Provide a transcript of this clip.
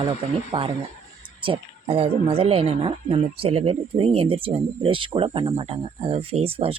பண்ணி பாருங்கள். சரி, அதாவது முதல்ல என்னென்னா, நம்ம சில பேர் தூங்கி எந்திரிச்சு வந்து ப்ரெஷ் கூட பண்ண மாட்டாங்க. அதாவது ஃபேஸ் வாஷ்.